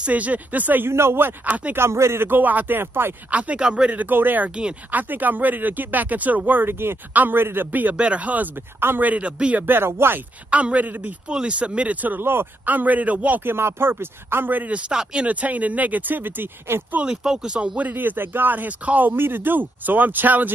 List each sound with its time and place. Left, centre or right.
0.0 s speech: right
1.8 s speech: right
3.3 s speech: centre
4.6 s speech: centre
5.1 s speech: right
8.7 s speech: right
9.7 s speech: right
10.5 s speech: centre
13.5 s speech: right
14.9 s speech: centre
15.2 s speech: right
17.0 s speech: centre
17.7 s speech: right